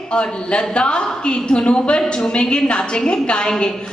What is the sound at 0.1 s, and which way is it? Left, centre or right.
A woman's voice, left.